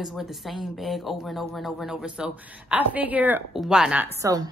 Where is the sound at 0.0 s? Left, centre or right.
Centre.